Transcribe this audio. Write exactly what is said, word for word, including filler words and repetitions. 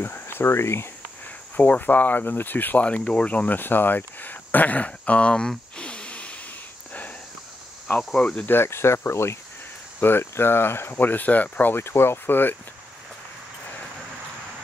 Three, four, five, and the two sliding doors on this side. um, I'll quote the deck separately, but uh, what is that? Probably twelve foot.